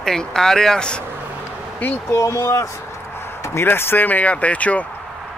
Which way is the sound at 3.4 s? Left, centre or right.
Left.